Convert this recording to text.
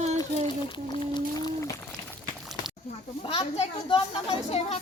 ভাতটা একটু দম না পারে সেই ভাত।